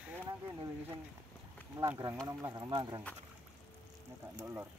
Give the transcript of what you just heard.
Kene nang kene wingi sing mlanggrang ngono, mlanggrang-mlanggrang. Nek gak ndok lor.